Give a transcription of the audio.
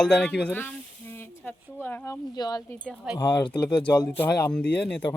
দেয় নাকি ভেতরে? আম, হ্যাঁ, ছাতু আম জল দিতে হয়। হ্যাঁ, তাহলে তো জল দিতে হয় আম দিয়ে নিয়ে তখন।